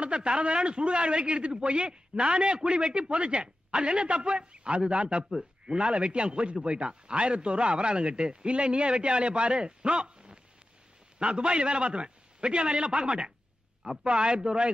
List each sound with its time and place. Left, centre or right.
0.0 s speech: right
5.3 s a man's voice: centre
5.8 s speech: right